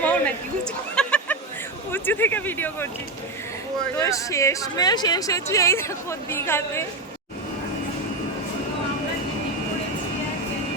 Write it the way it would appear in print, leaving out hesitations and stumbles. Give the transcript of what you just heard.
নাকি উঁচু উঁচু থেকে ভিডিও করছি। তো শেষমেশ এসেছি এই দেখো দীঘাতে। আমরা নেমে পড়েছি।